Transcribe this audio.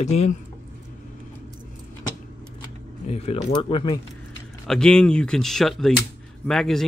Again, if it'll work with me. Again, you can shut the magazine.